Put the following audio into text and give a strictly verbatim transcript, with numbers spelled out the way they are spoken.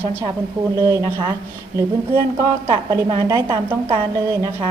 ช้อนชาพูนๆเลยนะคะ หรือเพื่อนๆก็กะปริมาณได้ตามต้องการเลยนะคะ